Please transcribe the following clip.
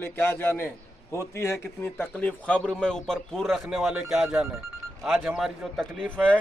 क्या जाने, होती है कितनी तकलीफ कब्र में ऊपर फूल रखने वाले क्या जाने। आज हमारी जो तकलीफ है।